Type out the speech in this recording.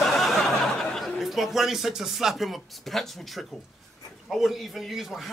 If my granny said to slap him, my pants would trickle. I wouldn't even use my